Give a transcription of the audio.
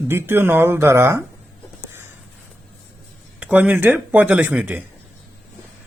দ্বিতীয় নল দ্বারা কয় মিনিটে? 45 মিনিটে।